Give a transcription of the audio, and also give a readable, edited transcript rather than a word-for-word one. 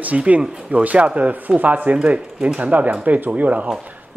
疾病有效的复发时间会延长到2倍左右了哈。